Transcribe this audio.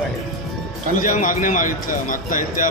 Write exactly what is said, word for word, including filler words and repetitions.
तुम्ही ज्या मागण्या मागितल्या मागतायत त्या.